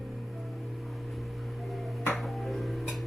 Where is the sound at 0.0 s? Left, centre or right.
Centre.